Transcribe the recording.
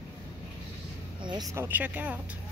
Let's go check out.